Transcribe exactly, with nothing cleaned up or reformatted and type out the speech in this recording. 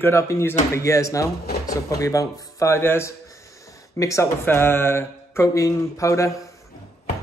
Good, I've been using that for years now, so probably about five years. Mix that with uh, protein powder.